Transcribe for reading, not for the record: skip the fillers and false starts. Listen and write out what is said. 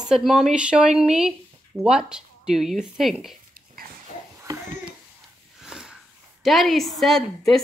Said Mommy, showing me. What do you think? Daddy said this.